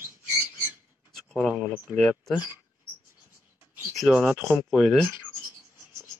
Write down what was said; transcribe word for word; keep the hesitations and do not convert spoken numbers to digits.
Qorong'ilik qilyapti. Uch dona tuxum qo'ydi.